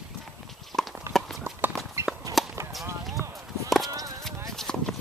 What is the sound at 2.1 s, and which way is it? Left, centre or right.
Walk, centre.